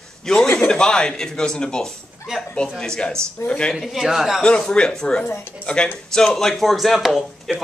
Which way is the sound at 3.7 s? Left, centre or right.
Centre.